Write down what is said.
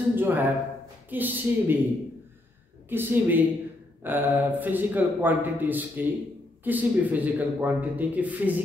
जो है किसी भी फिजिकल क्वांटिटीज की, किसी भी फिजिकल क्वांटिटी की।